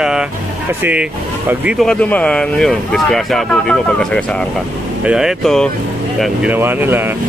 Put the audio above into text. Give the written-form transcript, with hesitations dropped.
Kasi pag dito ka dumaan, yun, disgrasya abuti mo pag nasagasaan ka. Kaya ito, yan, ginawa nila.